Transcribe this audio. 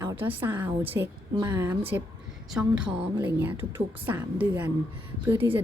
อัลตราซาวด์เช็คม้ามเช็คช่องท้องอะไรเงี้ยทุกๆ 3 เดือน เพื่อที่จะ